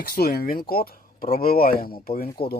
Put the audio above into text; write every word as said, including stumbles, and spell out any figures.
Фіксуємо VIN-код, пробиваємо по VIN-коду.